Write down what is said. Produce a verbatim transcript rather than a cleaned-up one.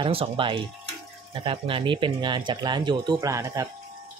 ทั้งสองใบ นะครับ งานนี้เป็นงานจากร้านโยตู้ปลานะครับ